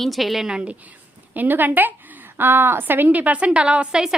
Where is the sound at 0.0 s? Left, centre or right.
Centre.